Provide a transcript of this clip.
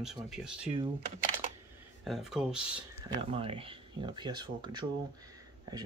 For my PS2, and of course I got my, you know, PS4 controller. As you